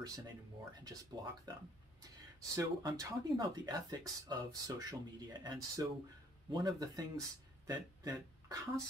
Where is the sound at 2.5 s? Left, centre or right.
Centre.